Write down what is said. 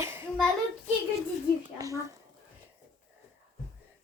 Malutkiego dzidziusia ma.